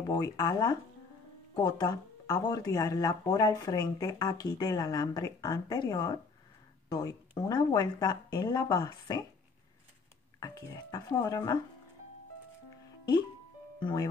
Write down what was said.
Voy a la cota a bordearla por al frente aquí del alambre anterior. Doy una vuelta en la base, aquí de esta forma, y nuevamente.